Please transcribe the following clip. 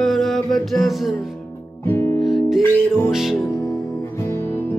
Of a dozen dead oceans.